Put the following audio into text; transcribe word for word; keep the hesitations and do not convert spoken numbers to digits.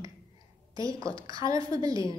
They've got colorful balloons.